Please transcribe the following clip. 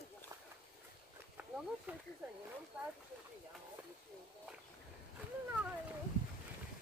Но лучше идти за ним, он знает уже где яма. Вот. Знаю.